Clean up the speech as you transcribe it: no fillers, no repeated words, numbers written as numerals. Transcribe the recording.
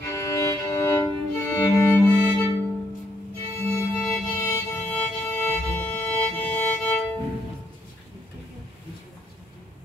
(no speech)